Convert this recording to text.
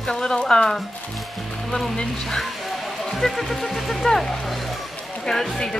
A little ninja. Okay, let's see.